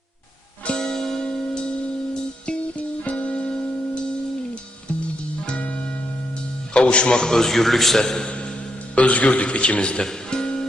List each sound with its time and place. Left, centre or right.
0.8 s music: centre
1.2 s music: left
2.5 s music: left
3.3 s music: left
5.5 s music: left
6.7 s a man's voice: left
7.2 s a man's voice: centre
7.9 s a man's voice: centre
8.3 s music: left
9.0 s a man's voice: left
10.0 s music: left